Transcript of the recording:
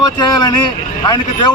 చేయాలని ఆయనకి దేవుడు.